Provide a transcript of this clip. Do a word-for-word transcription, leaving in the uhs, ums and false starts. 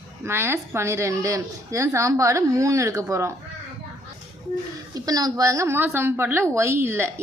Minus பன்னிரெண்டு. இது வந்து சமன்பாடு மூணு எடுக்க போகிறோம். இப்போ நமக்கு பாருங்கள், மூணாவது சமன்பாட்டில் ஒய் இல்லை.